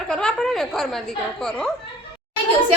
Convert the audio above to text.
કરવા પડે ને ઘરમાં દીકરો કરો. ગયું.